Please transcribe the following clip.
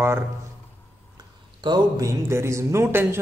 For curved beam there is no tension.